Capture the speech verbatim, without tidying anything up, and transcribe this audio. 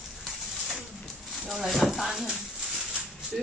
有禮物翻去。